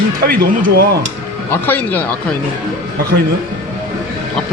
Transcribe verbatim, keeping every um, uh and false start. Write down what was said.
탑이 너무 좋아. 아카이누잖아요, 아카이누. 아카이누? 앞에.